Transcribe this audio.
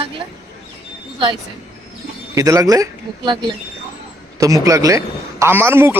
লাগলে পূজা আইছে। কিতে লাগলে? মুখ লাগলে। তো মুখ লাগলে আমার মুখ।